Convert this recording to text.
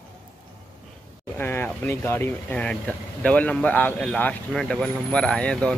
अपनी गाड़ी में double number last में डबल नंबर आए हैं दोनों।